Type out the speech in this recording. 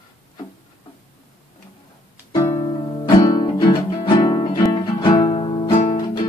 (no speech)